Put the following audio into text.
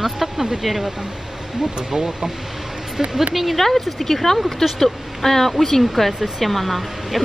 У нас так много дерева там. Вот и золото. Вот мне не нравится в таких рамках то, что узенькая совсем она.